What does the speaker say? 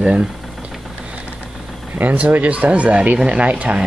In. And so it just does that, even at nighttime.